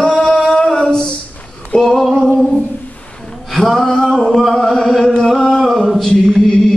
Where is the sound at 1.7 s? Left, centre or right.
Left.